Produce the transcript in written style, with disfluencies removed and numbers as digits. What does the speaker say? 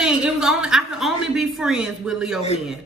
It was only, I could only be friends with Leo men.